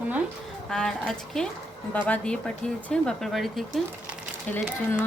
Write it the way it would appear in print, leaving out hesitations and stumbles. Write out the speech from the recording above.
নয়। আর আজকে বাবা দিয়ে পাঠিয়েছে বাপের বাড়ি থেকে ছেলের জন্য।